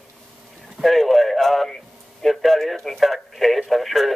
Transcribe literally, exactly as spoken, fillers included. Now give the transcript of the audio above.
Anyway, um, if that is in fact the case, I'm sure.